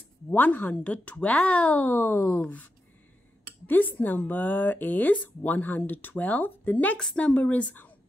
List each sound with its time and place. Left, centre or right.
0.3 s speech: left
3.6 s speech: left